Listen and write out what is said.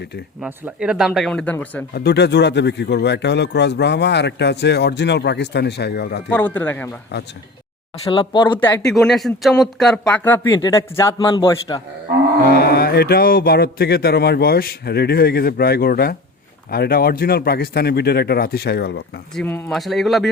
মাশাআল্লাহ, এটার দামটা কেমন নির্ধারণ করছেন? আর দুটা জোড়াতে বিক্রি করবো, একটা হলো ক্রস ব্রাহ্মা আর একটা আছে অরিজিনাল পাকিস্তানি শাহিওয়াল রাতি। পরবর্তীতে দেখাই আমরা। আচ্ছা। মাশাআল্লাহ, পরবর্তী একটি গণি আসছেন চমৎকার পাকড়া প্রিন্ট, এটা জাতমান বয়সটা? এটাও 12 থেকে 13 মাস বয়স, রেডি হয়ে গেছে প্রায় গরুটা। আর এটা অরিজিনাল পাকিস্তানি বিটের একটা রাতি শাহিওয়াল বকনা। জি মাশাআল্লাহ, এগুলা।